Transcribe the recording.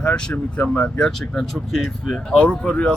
Her şey mükemmel. Gerçekten çok keyifli. Avrupa rüyası.